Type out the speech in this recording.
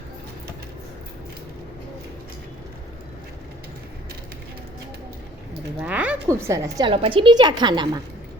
અરે વાહ, ખૂબ સરસ. ચલો, પછી બીજા ખાનામાં.